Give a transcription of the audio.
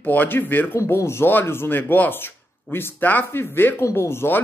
Pode ver com bons olhos o negócio. O staff vê com bons olhos.